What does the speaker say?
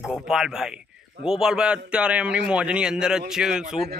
ગોપાલભાઈ, ગોપાલભાઈ અત્યારે એમની મોજની અંદર જ છે. સૂટ.